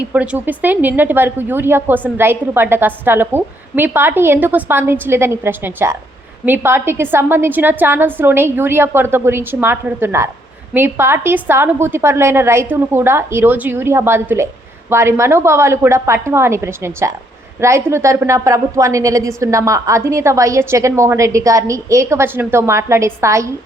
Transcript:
ఇప్పుడు చూపిస్తే నిన్నటి వరకు యూరియా కోసం రైతులు పడ్డ కష్టాలకు మీ పార్టీ ఎందుకు స్పందించలేదని ప్రశ్నించారు. మీ పార్టీకి సంబంధించిన ఛానల్స్లోనే యూరియా కొరత గురించి మాట్లాడుతున్నారు. మీ పార్టీ సానుభూతి పరులైన రైతులు కూడా ఈరోజు యూరియా బాధితులే. వారి మనోభావాలు కూడా పట్టవా అని ప్రశ్నించారు. రైతుల తరపున ప్రభుత్వాన్ని నిలదీస్తున్న మా అధినేత వైఎస్ జగన్మోహన్ రెడ్డి గారిని ఏకవచనంతో మాట్లాడే స్థాయి.